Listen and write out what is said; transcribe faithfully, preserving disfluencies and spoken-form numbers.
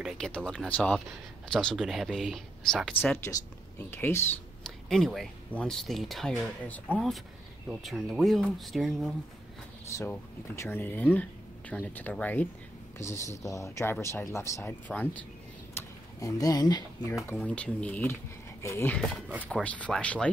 To get the lug nuts off. It's also good to have a socket set just in case. Anyway, once the tire is off, you'll turn the wheel, steering wheel, so you can turn it in, turn it to the right, because this is the driver's side, left side, front. And then you're going to need a, of course, flashlight.